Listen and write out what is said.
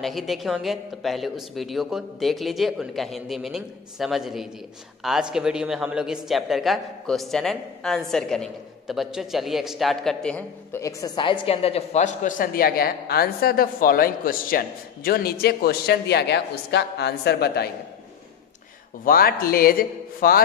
नहीं देखे होंगे तो पहले उस वीडियो को देख लीजिए, उनका हिंदी मीनिंग समझ लीजिए। आज के वीडियो में हम लोग इस चैप्टर का question and answer करेंगे। तो बच्चों चलिए स्टार्ट करते हैं। तो एक्सरसाइज के अंदर जो फर्स्ट क्वेश्चन दिया गया है, answer the following question, जो नीचे क्वेश्चन दिया गया उसका आंसर बताइए। What lays far